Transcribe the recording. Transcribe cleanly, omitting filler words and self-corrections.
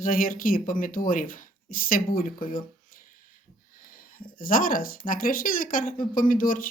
З огірків, помідорів з цибулькою. Зараз накришили помідорчики.